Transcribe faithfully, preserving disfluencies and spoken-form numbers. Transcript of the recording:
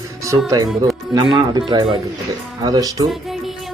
ಸೂಕ್ತ ಎಂಬುದು ನಮ್ಮ ಅಭಿಪ್ರಾಯವಾಗಿರುತ್ತದೆ. ಆದಷ್ಟು.